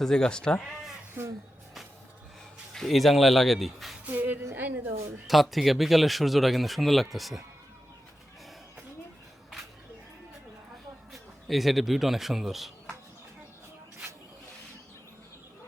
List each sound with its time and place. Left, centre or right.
0.0 s speech: centre
2.7 s speech: centre
4.0 s music: right
5.3 s speech: centre
11.1 s a man's voice: centre